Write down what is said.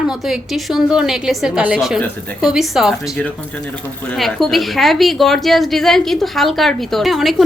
মতো একটি সুন্দর নেকলেসের কালেকশন, খুবই সফট। আপনি যেরকম চান এরকম করে। হ্যাঁ, খুবই heavy gorgeous design, কিন্তু হালকার ভিতরে অনেকক্ষণ।